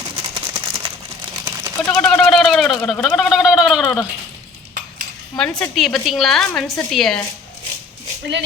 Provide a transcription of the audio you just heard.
கொட்ட கொட்ட கொட்ட கொட்ட கொட்ட கொட்ட கொட்ட கொட்ட கொட்ட கொட்ட கொட்ட கொட்ட கொட்ட. மண் சட்டியை பார்த்தீங்களா? மண் சட்டியை. இல்லை.